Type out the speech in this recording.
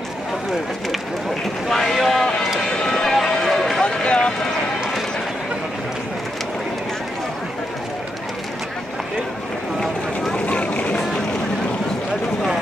いいよ。